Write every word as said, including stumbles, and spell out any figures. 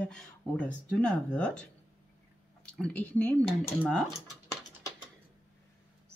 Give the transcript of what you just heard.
Wo das dünner wird. Und ich nehme dann immer